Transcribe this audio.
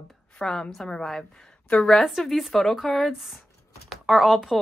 From Summer Vibe. The rest of these photo cards are all pulled.